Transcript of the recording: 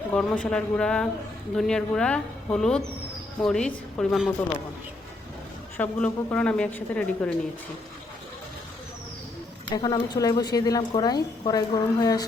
গরম মশলার গুঁড়া, ধনিয়ার গুঁড়া, হলুদ, মরিচ, পরিমাণ মতো লবণ। সবগুলো উপকরণ আমি একসাথে রেডি করে নিয়েছি। এখন আমি চুলায় বসিয়ে দিলাম কড়াই। কড়াই গরম হয়ে।